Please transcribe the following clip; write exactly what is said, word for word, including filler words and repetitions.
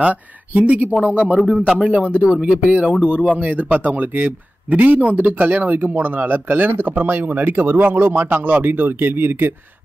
ஹிந்திக்கு போனவங்க மறுபடியும் தமிழில் வந்துட்டு ஒரு மிகப்பெரிய ரவுண்டு வருவாங்க எதிர்பார்த்தவங்களுக்கு திடீர்னு வந்துட்டு கல்யாணம் வரைக்கும் போனதுனால கல்யாணத்துக்கு அப்புறமா இவங்க நடிக்க வருவாங்களோ மாட்டாங்களோ அப்படின்ற ஒரு கேள்வி இருக்கு.